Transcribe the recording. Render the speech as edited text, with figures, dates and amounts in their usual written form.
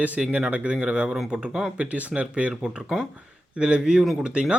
Case எங்கே நடக்குதுங்கிற விவரம் போட்டிருக்கோம். பெட்டிஷனர் பேர் போட்டிருக்கோம். இதில் வியூன்னு கொடுத்தீங்கன்னா.